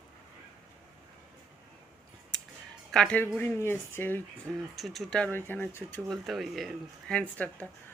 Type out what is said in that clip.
কাঠের গুঁড়ি নিয়ে এসছে ওই চুচুটার ওইখানে, চুচু বলতে ওই হ্যান্ডস্টারটা।